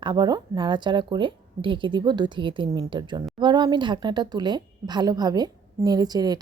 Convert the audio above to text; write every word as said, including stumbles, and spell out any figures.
আবারও নাড়াচাড়া করে ঢেকে দিব দুই থেকে তিন মিনিটের জন্য। আবারও আমি ঢাকনাটা তুলে ভালোভাবে নেড়ে চেড়ে।